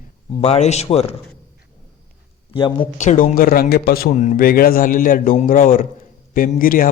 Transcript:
बाळेश्वर या मुख्य डोंगर रांगेपासून वेगळ्या झालेल्या डोंगरावर पेमगिरी हा.